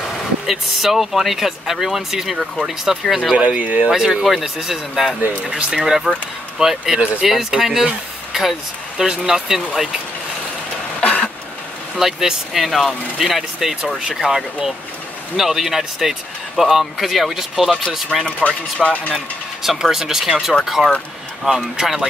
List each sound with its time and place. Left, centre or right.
0.1 s speech: centre
3.3 s speech: right
3.9 s speech: centre
11.0 s cough: left
12.0 s speech: centre
18.8 s speech: left
19.1 s speech: centre